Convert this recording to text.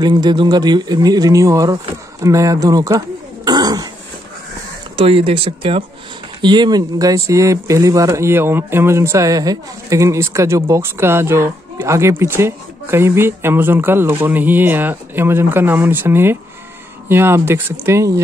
Link दे दूंगा renew और नया दोनों का। तो ये देख सकते हैं आप, ये गाइस ये पहली बार ये अमेज़न से आया है, लेकिन इसका जो बॉक्स का जो आगे पीछे कहीं भी अमेज़न का लोगो नहीं है या अमेज़न का नामो निशान नहीं है। यहाँ आप देख सकते हैं।